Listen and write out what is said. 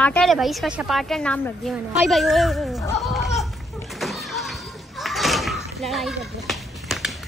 है भाई, इसका सपाटर नाम रख दिया मैंने। भाई भाई लड़ाई कर दिया।